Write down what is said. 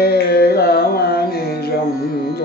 गमनिशं।